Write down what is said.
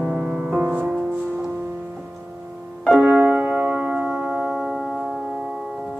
(no speech)